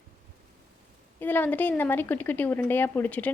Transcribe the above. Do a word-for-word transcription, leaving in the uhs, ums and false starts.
இதில் வந்துட்டு இந்த மாதிரி குட்டி குட்டி உருண்டையாக பிடிச்சிட்டு.